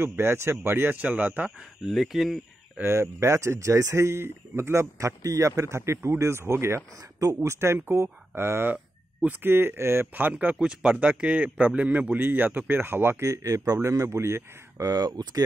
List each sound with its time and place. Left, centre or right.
0.0 s speech: right
1.9 s speech: centre
2.8 s speech: right
14.9 s speech: right